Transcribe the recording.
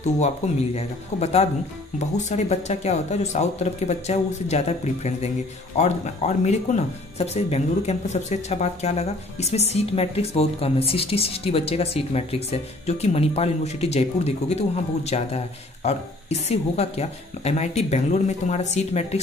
तो वो आपको मिल जाएगा। आपको बता दूं, बहुत सारे बच्चा क्या होता है जो साउथ तरफ के बच्चा है वो उसे ज़्यादा प्रेफरेंस देंगे। और मेरे को ना सबसे बेंगलुरु कैंपस सबसे अच्छा बात क्या लगा, इसमें सीट मैट्रिक्स बहुत कम है, 60-60 बच्चे का सीट मैट्रिक्स है, जो कि मणिपाल यूनिवर्सिटी जयपुर देखोगे तो वहाँ बहुत ज़्यादा है। और इससे होगा क्या, MIT Bangalore में तुम्हारा सीट मैट्रिक्स